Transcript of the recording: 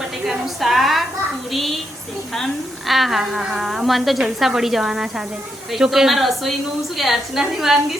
બટેકાનું શાક, પૂરી, શ્રીખંડ. આ હા હા હા, મન તો જલસા પડી જવાના છે આજે. જો કે રસોઈનું શું કે અર્ચનાની વાનગી.